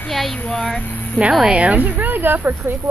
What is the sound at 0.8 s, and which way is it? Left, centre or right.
Speech, left.